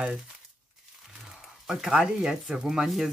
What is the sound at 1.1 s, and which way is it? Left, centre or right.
Speech, centre.